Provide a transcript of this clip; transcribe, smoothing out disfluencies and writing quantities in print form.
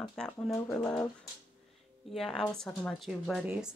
Knock that one over, love. Yeah, I was talking about you, buddy. It's